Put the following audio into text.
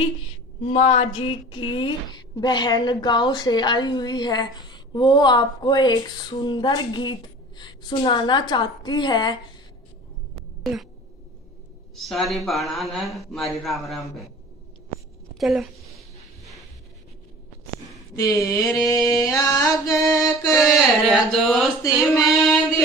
माँ जी की बहन गांव से आई हुई है, वो आपको एक सुंदर गीत सुनाना चाहती है। सारी बाहणां नै म्हारी राम राम बे। चलो। तेरे आगे कर दोस्ती मैं।